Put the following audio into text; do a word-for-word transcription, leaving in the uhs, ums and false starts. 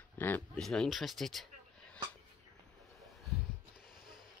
No, he's not interested.